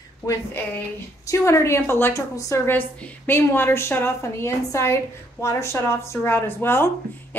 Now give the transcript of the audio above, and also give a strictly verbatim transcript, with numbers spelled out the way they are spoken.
With a two hundred amp electrical service, main water shutoff on the inside, water shutoffs throughout as well.